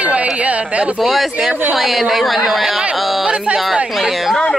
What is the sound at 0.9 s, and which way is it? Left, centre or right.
Speech, centre.